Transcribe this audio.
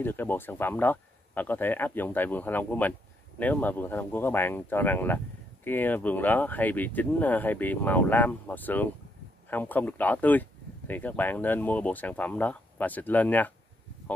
Được cái bộ sản phẩm đó và có thể áp dụng tại vườn thanh long của mình. Nếu mà vườn thanh long của các bạn cho rằng là cái vườn đó hay bị chín, hay bị màu lam, màu sượng, không được đỏ tươi thì các bạn nên mua bộ sản phẩm đó và xịt lên nha.